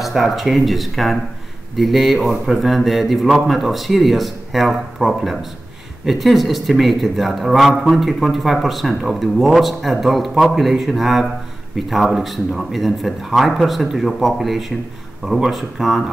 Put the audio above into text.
Lifestyle changes can delay or prevent the development of serious health problems. It is estimated that around 20-25% of the world's adult population have metabolic syndrome. إذا فد high percentage of population، ربع سكان.